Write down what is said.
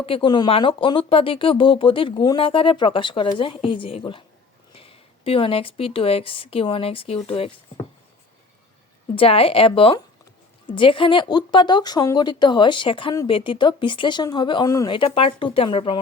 কোনো মানক অনুৎপাদকীয় বহুপদীর গুণ আকারে প্রকাশ করা যায়। এই যে এগুলো P1x, P2x, Q1x, Q2x যায় এবং যেখানে উৎপাদক সংগঠিত হয় সেখান ব্যতীত বিশ্লেষণ হবে অনন্য। এটা পার্ট 2-তে আমরা প্রমাণ।